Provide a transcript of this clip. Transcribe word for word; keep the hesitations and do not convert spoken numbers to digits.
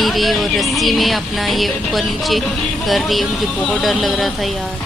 रही और रस्सी में अपना ये ऊपर नीचे कर रही है। मुझे बहुत डर लग रहा था यार।